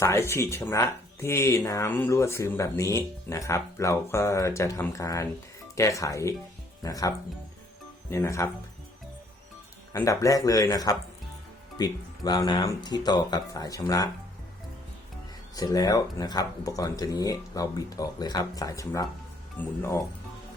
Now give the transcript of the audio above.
สายฉีดชำระที่น้ำรั่วซึมแบบนี้นะครับ เราก็จะทำการแก้ไข นะครับ เนี่ยนะครับ อันดับแรกเลยนะครับ ปิดวาล์วน้ำที่ต่อกับสายชำระ เสร็จแล้วนะครับ อุปกรณ์ตัวนี้เราบิดออกเลยครับ สายชำระหมุนออก